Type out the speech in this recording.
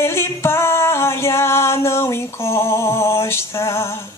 Ele palha não encosta.